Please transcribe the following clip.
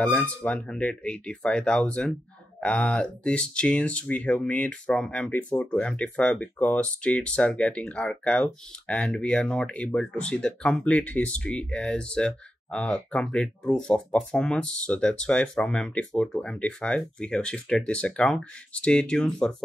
Balance 185,000. This change we have made from MT4 to MT5 because trades are getting archived and we are not able to see the complete history as complete proof of performance. So that's why from MT4 to MT5 we have shifted this account. Stay tuned for